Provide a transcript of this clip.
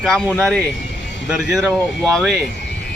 काम होणारे, दर्जेदार व्हावे.